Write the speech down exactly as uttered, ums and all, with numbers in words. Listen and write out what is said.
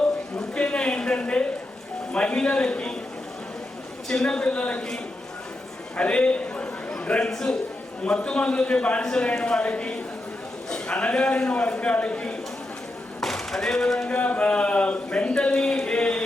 ముఖ్యంగా ఏంటంటే మహిళలకి, చిన్నపిల్లలకి, అదే డ్రగ్స్, మత్తు మందులకి బానిసలైన వాళ్ళకి, అణగారిన వర్గాలకి, అదేవిధంగా మెంటల్లీ.